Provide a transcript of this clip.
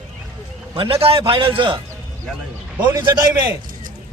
म्हणणं काय फायनलचं? बवणीचा टाइम आहे.